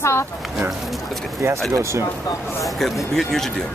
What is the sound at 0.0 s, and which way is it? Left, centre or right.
Speech, left.